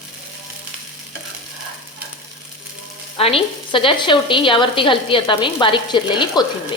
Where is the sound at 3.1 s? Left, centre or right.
Left.